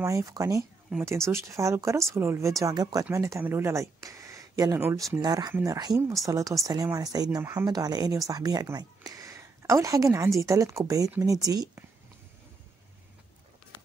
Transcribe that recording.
معايا في القناة، وما تنسوش تفعلوا الجرس، ولو الفيديو عجبكم أتمنى تعملوا لي لايك. يلا نقول بسم الله الرحمن الرحيم، والصلاة والسلام على سيدنا محمد وعلى اله وصحبه أجمعين. أول حاجة أنا عندي 3 كوبايات من الدقيق.